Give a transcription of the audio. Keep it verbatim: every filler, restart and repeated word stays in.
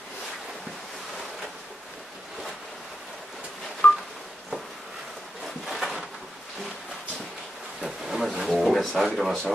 Já tá, mas antes de começar a gravação.